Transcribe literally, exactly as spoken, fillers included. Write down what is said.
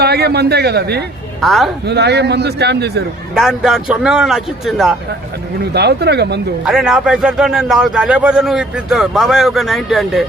తాగే మందే కదా అది. ఆ? నువ్వు తాగే మందు స్కామ్ చేశారు. దాని దాని సొమ్మేమో నాకు ఇచ్చిందా? నువ్వు నువ్వు తాగుతున్నావుగా మందు. అరే, నా పైసలతో నేను తాగుతా, లేకపోతే నువ్వు ఇప్పిస్తావు బాబాయ్ ఒక నైన్టీ అంటే.